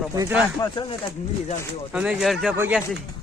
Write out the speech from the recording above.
મિત્રો, અમે જે અડધા પગ્યા છે.